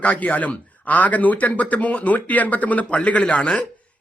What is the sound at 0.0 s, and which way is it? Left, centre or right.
Speech, left.